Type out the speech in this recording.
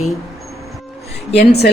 என்.